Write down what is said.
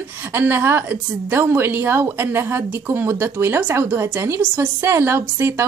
انها تداوموا عليها وانها تديكم مده طويلة وتعاودوها تاني. الوصفة سهلة بسيطة.